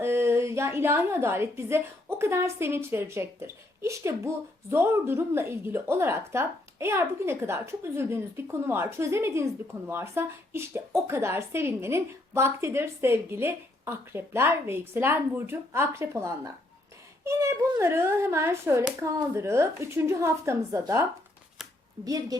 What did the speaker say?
Yani ilahi adalet bize o kadar sevinç verecektir. İşte bu zor durumla ilgili olarak da eğer bugüne kadar çok üzüldüğünüz bir konu var, çözemediğiniz bir konu varsa işte o kadar sevinmenin vaktidir sevgili akrepler ve yükselen burcu akrep olanlar. Yine bunları hemen şöyle kaldırıp 3. haftamıza da bir